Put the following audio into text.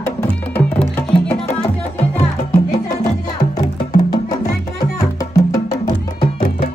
イケイケの回しを締めたレスラーたちがたくさん来ました。